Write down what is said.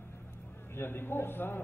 Bien des courses, hein.